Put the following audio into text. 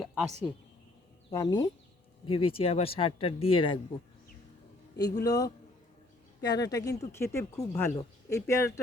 আসে। তো আমি ভেবেছি আবার সারটা দিয়ে রাখবো। এইগুলো পেয়ারাটা কিন্তু খেতে খুব ভালো। এই পেয়ারাটা।